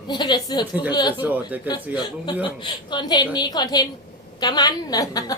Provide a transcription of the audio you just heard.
อยากจะเสือกทุก อยาก เรื่อง จะสอดอยากจะเสือกทุกเรื่อง คอนเทนต์นี้คอนเทนต์กะมันนะ